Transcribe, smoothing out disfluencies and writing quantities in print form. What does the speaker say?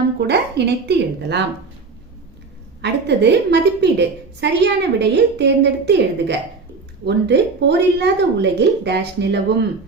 கூட இணைத்து எழுதலாம். அடுத்தது மதிப்பீடு. சரியான விடையை தேர்ந்தெடுத்து எழுதுக. 1. போரில்லாத உலகில் டேஷ் நிலவும்.